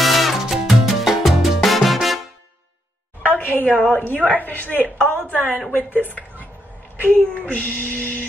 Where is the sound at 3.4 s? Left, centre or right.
Left.